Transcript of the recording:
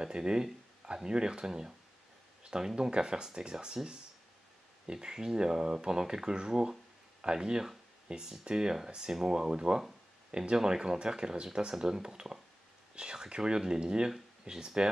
Va t'aider à mieux les retenir. Je t'invite donc à faire cet exercice et puis pendant quelques jours à lire et citer ces mots à haute voix et me dire dans les commentaires quel résultat ça donne pour toi. Je serais curieux de les lire et j'espère.